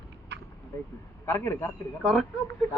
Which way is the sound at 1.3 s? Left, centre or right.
Left.